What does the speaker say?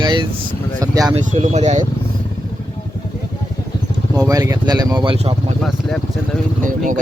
Guys, सध्या आम्ही सेलूमध्ये आहेत. मोबाईल घेतलेला आहे मोबाईल शॉपमध्ये. स्लॅबचं नवीन. मोबाईल.